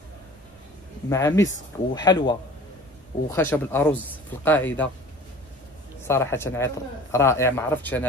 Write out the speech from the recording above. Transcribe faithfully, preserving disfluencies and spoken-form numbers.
مع مسك وحلوى وخشب الأرز في القاعدة. صراحة عطر رائع، ما عرفتش أنا.